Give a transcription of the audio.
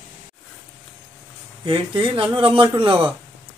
ఏంటి నన్ను రమ్మంటున్నావా?